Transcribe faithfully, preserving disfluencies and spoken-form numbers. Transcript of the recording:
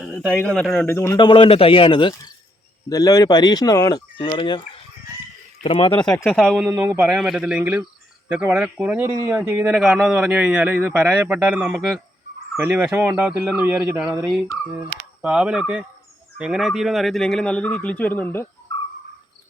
തൈകൾ നട്ടിട്ടുണ്ട്. ഇത് ഉണ്ടമുളകിന്റെ തൈയാണിത്. ഇതെല്ലാം ഒരു പരീക്ഷണമാണ് എന്ന് പറഞ്ഞാൽ ഇത്രമാത്രം സക്സസ് ആകുമെന്നൊന്നും നമുക്ക് പറയാൻ പറ്റത്തില്ല. എങ്കിലും ഇതൊക്കെ വളരെ കുറഞ്ഞ രീതിയിൽ ഞാൻ ചെയ്യുന്നതിന് കാരണമെന്ന് പറഞ്ഞു കഴിഞ്ഞാൽ ഇത് പരാജയപ്പെട്ടാലും നമുക്ക് വലിയ വിഷമം ഉണ്ടാകത്തില്ലെന്ന് വിചാരിച്ചിട്ടാണ്. അതിൽ ഈ പാവലൊക്കെ എങ്ങനെ തീരുമെന്ന് അറിയത്തില്ല, എങ്കിലും നല്ല രീതിയിൽ കിളിച്ച് വരുന്നുണ്ട്.